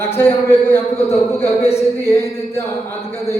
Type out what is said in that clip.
1,80,000 ఎంతకో తక్కువగా అమ్మేసింది. ఏమైందంటే అది కదా.